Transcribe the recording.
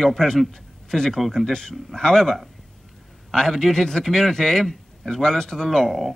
Your present physical condition. However, I have a duty to the community as well as to the law.